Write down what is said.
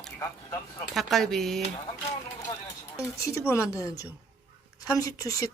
닭갈비. 치즈볼 만드는 중. 30초씩.